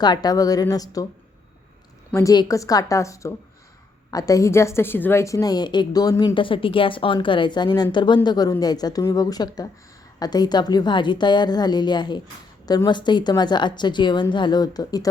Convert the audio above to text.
काटा वगैरे नसतो, म्हणजे एकच काटा असतो. आता ही जास्त शिजवायची नाही आहे, 1-2 मिनटासाठी गॅस ऑन करायचा आणि नंतर बंद करून द्यायचा. तुम्ही बघू शकता आता इथं आपली भाजी तयार झालेली आहे. तर मस्त इथं माझं आजचं जेवण झालं होतं. इथं.